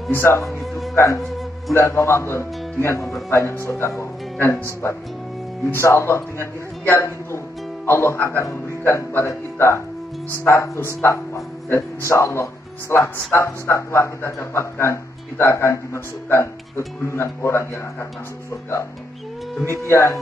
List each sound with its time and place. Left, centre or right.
0.1 s a man's voice: left
5.7 s a man's voice: left
19.9 s a man's voice: left